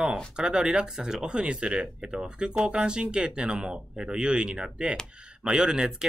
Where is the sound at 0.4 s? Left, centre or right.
Centre.